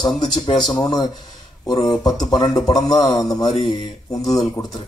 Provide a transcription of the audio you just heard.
சந்திச்சு பேசணும்னு ஒரு 10-12 படம் தான் அந்த மாதிரி உந்துதல் கொடுத்துருக்கு.